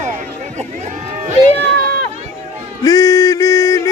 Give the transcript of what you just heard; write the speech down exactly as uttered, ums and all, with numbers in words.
Li li.